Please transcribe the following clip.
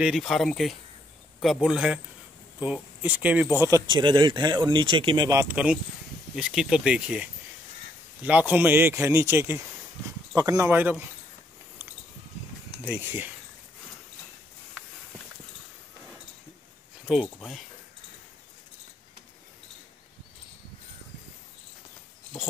Dairy farm के का bull है, तो इसके भी बहुत अच्छे रिजल्ट हैं। और नीचे की मैं बात करूं इसकी तो देखिए लाखों में एक है नीचे की। पकड़ना भाई रब, देखिए रोक भाई।